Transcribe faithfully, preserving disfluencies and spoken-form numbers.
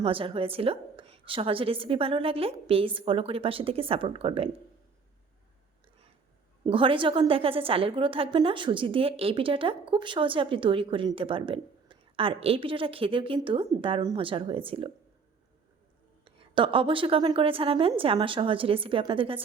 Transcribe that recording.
মজার হয়েছিল। সহজ রেসিপি ভালো লাগলে পেজ ফলো করে পাশে থেকে সাপোর্ট করবেন। ঘরে যখন দেখা যায় চালের গুঁড়ো থাকবে না, সুজি দিয়ে এই পিঠাটা খুব সহজে আপনি তৈরি করে নিতে পারবেন। আর এই পিঠাটা খেতেও কিন্তু দারুণ মজার হয়েছিল। তো অবশ্যই কমেন্ট করে জানাবেন যে আমার সহজ রেসিপি আপনাদের কাছে।